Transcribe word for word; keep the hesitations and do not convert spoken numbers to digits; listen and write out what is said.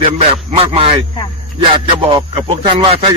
ลียนแบบมากมาย ค่ะ อยากจะบอกกับพวกท่านว่าถ้า